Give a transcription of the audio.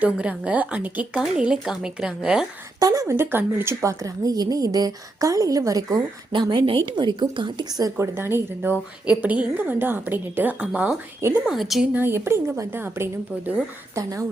தூங்குறாங்க. அன்னைக்கு காலையில் காமிக்கிறாங்க. தனா வந்து கண்முழிச்சு பார்க்குறாங்க. என்ன இது, காலையில் வரைக்கும் நாம் நைட்டு வரைக்கும் கார்த்திக் சார் கூட தானே இருந்தோம், எப்படி இங்கே வந்தோம் அப்படின்னுட்டு, அம்மா என்னம்மா ஆச்சு, நான் எப்படி இங்கே வந்தேன் அப்படின்னும் போது தனா.